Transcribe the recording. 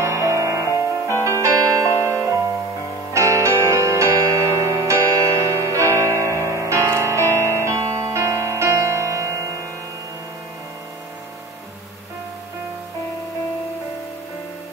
(no speech)